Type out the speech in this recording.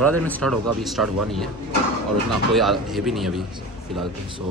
थोड़ा देर में स्टार्ट होगा, अभी स्टार्ट हुआ नहीं है और उतना कोई है भी नहीं अभी फ़िलहाल तो।